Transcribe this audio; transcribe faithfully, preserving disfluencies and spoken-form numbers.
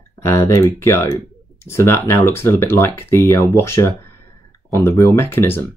Uh, there we go. So that now looks a little bit like the uh, washer on the real mechanism.